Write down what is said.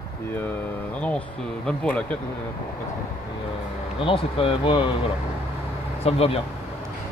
Et non, non, même pas la 4, non, non, c'est très. Moi, voilà, ça me va bien.